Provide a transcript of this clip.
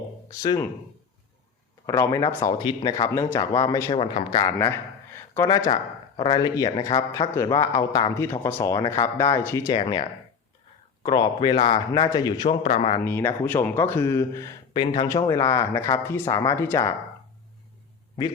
ซึ่ง เราไม่นับเสาร์อาทิตย์นะครับ เนื่องจากว่าไม่ใช่วันทำการนะ ก็น่าจะรายละเอียดนะครับ ถ้าเกิดว่าเอาตามที่ธกสนะครับได้ชี้แจงเนี่ย กรอบเวลาน่าจะอยู่ช่วงประมาณนี้นะคุณผู้ชมก็คือเป็นทั้งช่วงเวลานะครับที่สามารถที่จะ วิ